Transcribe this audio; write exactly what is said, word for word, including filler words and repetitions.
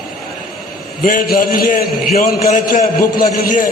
वेळ झालेली आहे, जेवण करायचं आहे, भूक लागलेली आहे.